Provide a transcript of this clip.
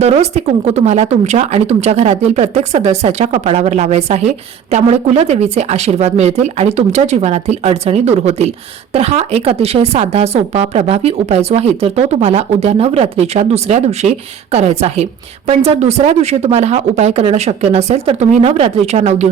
दररोज ते कुंकू तुम्हाला तुमच्या आणि तुमच्या घरातील प्रत्येक सदस्याच्या कपाळावर लावायचं आहे. त्यामुळे कुलदेवीचे आशीर्वाद मिळतील आणि तुमच्या जीवनातील अडचणी दूर होतील. तर हा एक अतिशय साधा, सोपा, प्रभावी उपाय जो आहे, तर तो तुम्हाला उद्या नवरात्रीच्या दुसऱ्या दिवशी करायचा आहे. पण जर दुसऱ्या दिवशी तुम्हाला हा उपाय करणं शक्य नसेल, तर तुम्ही नवरात्रीच्या 9 दिवस.